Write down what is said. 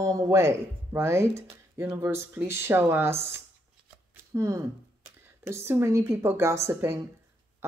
Way, right? Universe, please show us. There's too many people gossiping.